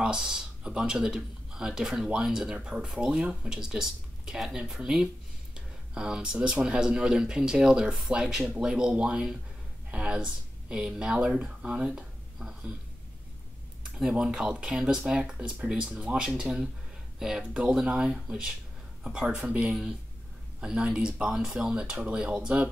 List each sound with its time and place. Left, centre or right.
0.0 s speech: centre
13.9 s speech: centre